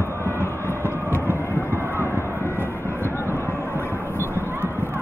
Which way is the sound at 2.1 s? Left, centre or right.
Left.